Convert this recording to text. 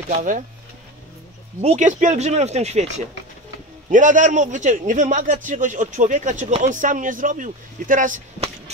Ciekawe? Bóg jest pielgrzymem w tym świecie. Nie na darmo, wiecie, nie wymaga czegoś od człowieka, czego on sam nie zrobił. I teraz.